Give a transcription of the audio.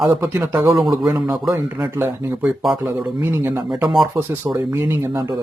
அதை பத்தின தகவல் உங்களுக்கு வேணும்னா கூட இன்டர்நெட்ல நீங்க போய் பார்க்கலாம். அதோட மீனிங் என்ன, மெட்டமார்போசிஸோட மீனிங் என்னன்றதை.